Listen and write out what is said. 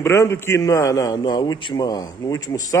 Lembrando que no último sábado,